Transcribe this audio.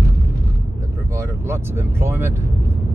That provided lots of employment.